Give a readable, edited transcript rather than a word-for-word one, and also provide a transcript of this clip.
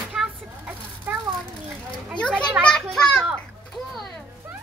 Cast a spell on me and You said that I couldn't cannot talk.